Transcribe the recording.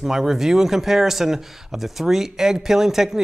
My review and comparison of the three egg peeling techniques.